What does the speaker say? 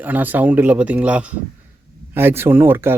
ஆனால் சவுண்ட் இல்லை பார்த்தீங்களா? ஆக்ஸ் ஒன்றும் ஒர்க் ஆகல.